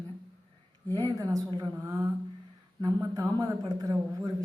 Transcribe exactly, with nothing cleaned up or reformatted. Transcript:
ஏன் இதை நான் சொல்கிறேன்னா, நம்ம தாமதப்படுத்துகிற ஒவ்வொரு.